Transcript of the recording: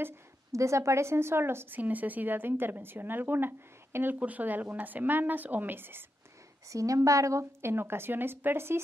Desaparecen solos, sin necesidad de intervención alguna, en el curso de algunas semanas o meses. Sin embargo, en ocasiones persisten.